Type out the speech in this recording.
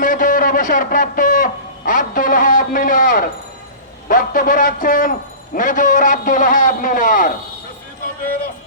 Major অবসরপ্রাপ্ত আব্দুল ওয়াহাব মিনার। বক্তব্য রাখছেন মেজর আব্দুল ওয়াহাব মিনার।